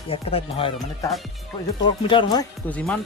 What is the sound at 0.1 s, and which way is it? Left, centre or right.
Speech, centre.